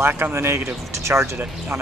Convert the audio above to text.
Black on the negative to charge it on